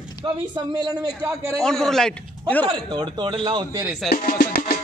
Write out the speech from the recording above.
कवि सम्मेलन में क्या करें? ऑन करो लाइट इधर। पत्थर तोड़ तोड़ लाऊं तेरे शहर को सजाऊं।